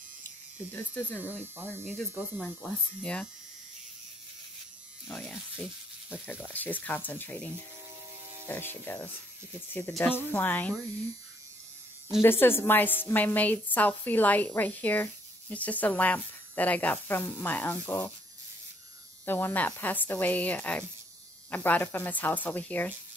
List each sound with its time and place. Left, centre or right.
0.7 s speech: left
1.2 s speech: right
2.6 s speech: centre
5.2 s speech: centre
6.0 s speech: left
12.2 s speech: left
19.2 s speech: left